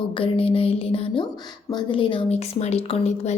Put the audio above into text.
ಒಗ್ಗರಣೆನ ಇಲ್ಲಿ ನಾನು ಮೊದಲೇ ನಾವು ಮಿಕ್ಸ್ ಮಾಡಿ ಇಟ್ಕೊಂಡಿದ್ವಲ್ಲ.